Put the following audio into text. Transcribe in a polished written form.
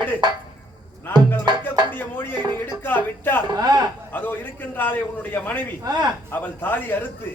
நாங்கள் வைக்கக்கூடிய மொழியை நீ எடுக்காவிட்டால் அதோ இருக்கின்றாளே உன்னுடைய மனைவி, அவள் தாலி அறுத்து.